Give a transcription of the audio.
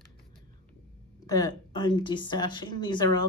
that I'm destashing. These are all